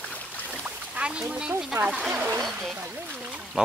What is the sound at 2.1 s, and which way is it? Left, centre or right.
Speech, right.